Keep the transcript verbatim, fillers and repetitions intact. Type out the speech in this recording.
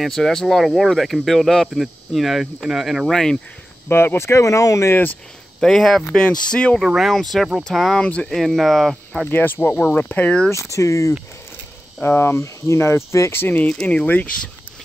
And so that's a lot of water that can build up in the, you know, in a, in a rain. But what's going on is they have been sealed around several times in, uh, I guess, what were repairs to, um, you know, fix any, any leaks.